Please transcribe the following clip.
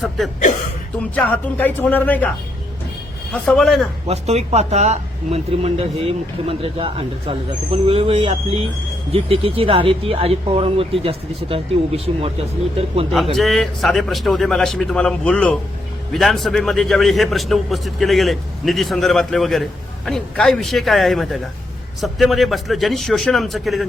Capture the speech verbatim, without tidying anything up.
सत्तेत तुमच्या हातून काहीच होणार नाही का? हा सवाल आहे ना. वास्तविक पाहता मंत्रिमंडळ हे मुख्यमंत्र्याच्या अंडर चाललं जातं, पण वेळोवेळी आपली जी टीकेची धार आहे ती अजित पवारांवरती जास्त दिसत आहे, ती ओबीसी मोर्चा असली तर कोणत्याही आमचे साधे प्रश्न होते. मगाशी मी तुम्हाला बोललो, विधानसभेमध्ये ज्यावेळी हे प्रश्न उपस्थित केले गेले निधी संदर्भातले वगैरे, आणि काय विषय काय आहे माहिती आहे का? सत्तेमध्ये बसलं, ज्यांनी शोषण आमचं केले.